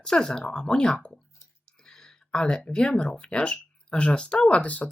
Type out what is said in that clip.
C0 amoniaku. Ale wiem również, że stała dysocjacji